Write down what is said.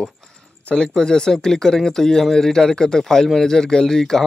Select पर जैसे click करेंगे तो ये हमें रिडायरेक्ट करता है file manager, gallery, कहाँ।